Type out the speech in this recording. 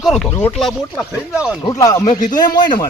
કરું તો. રોટલા બોટલા ખાઈને જવાનું. રોટલા મેં કીધું એમ હોય ને મારે.